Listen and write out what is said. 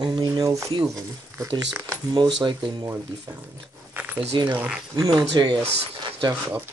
Only know a few of them, but there's most likely more to be found. Because, you know, military has stuff up.